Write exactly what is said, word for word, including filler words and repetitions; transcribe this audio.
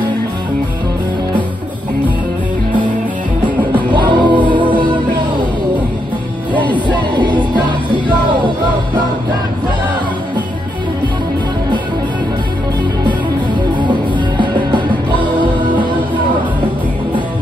Oh no, they say he's got to go, go, go, Godzilla. Oh no.